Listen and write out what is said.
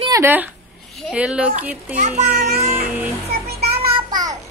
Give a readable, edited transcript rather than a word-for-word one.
Ini ada Hello Kitty.